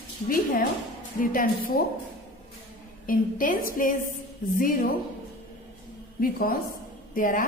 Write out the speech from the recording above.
We have written 4 in tens place 0 because there are